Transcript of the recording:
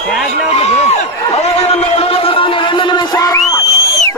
1500 అడుగుల దూరాన్ని 2 నిమిషాల.